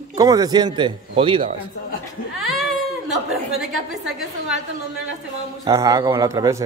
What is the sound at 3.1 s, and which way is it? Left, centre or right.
A woman's voice, centre.